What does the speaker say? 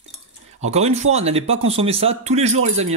Encore une fois, n'allez pas consommer ça tous les jours, les amis.